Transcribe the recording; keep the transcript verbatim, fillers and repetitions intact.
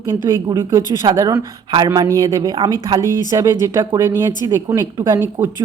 কিন্তু এই গুঁড়ি কচু সাধারণ হার মানিয়ে দেবে। আমি থালি হিসাবে যেটা করে নিয়েছি, দেখুন একটুখানি কচু।